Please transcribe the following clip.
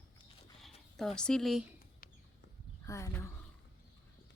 Ito, sili. Ano.